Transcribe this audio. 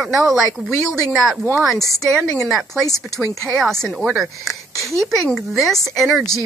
Know, like wielding that wand, standing in that place between chaos and order, keeping this energy.